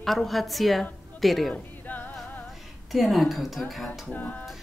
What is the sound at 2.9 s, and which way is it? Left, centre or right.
Speech, centre.